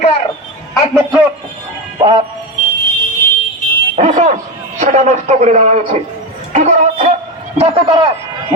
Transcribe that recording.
একমাত্র রিসোর্স সেটা নষ্ট করে দেওয়া হয়েছে। কি করা হচ্ছে? যাতে তারা